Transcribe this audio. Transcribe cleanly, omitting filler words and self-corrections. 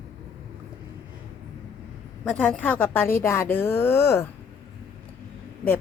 มาทานข้าวกับปาริดาเด้อ แบบ